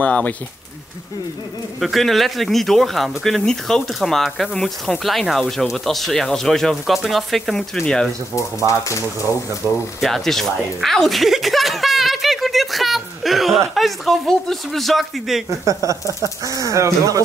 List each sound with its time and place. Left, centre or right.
0.0 s speech: left
1.8 s speech: centre
8.4 s speech: left
9.9 s a sound: centre
13.7 s speech: centre
15.6 s speech: right